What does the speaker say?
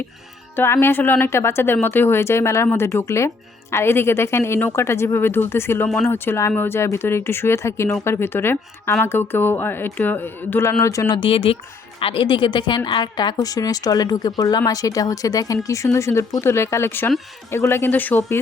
তো আমি আসলে অনেকটা বাচ্চাদের মতোই হয়ে যাই মেলার মধ্যে ঢুকলে। আর এদিকে দেখেন এই নৌকাটা যেভাবে দুলতেছিল, মনে হচ্ছিল আমিও যাই ভিতরে একটু শুয়ে থাকি নৌকার ভিতরে, আমাকেও কেউ একটু দুলানোর জন্য দিয়ে দিক। আর এদিকে দেখেন আর একটা আকর্ষণীয় স্টলে ঢুকে পড়লাম, আর সেটা হচ্ছে দেখেন কি সুন্দর সুন্দর পুতুলের কালেকশন। এগুলো কিন্তু শোপিস।